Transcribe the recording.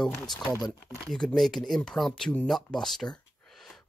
It's called you could make an impromptu nut buster.